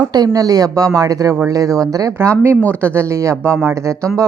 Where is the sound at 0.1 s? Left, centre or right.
Right.